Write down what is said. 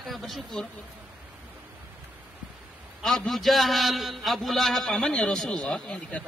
Bersyukur. Abu Jahal, Abu Lahab, pamannya Rasulullah yang dikatakan.